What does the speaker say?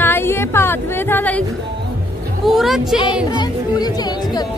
ये पाथवे था, लाइक पूरा चेंज, पूरी चेंज कर।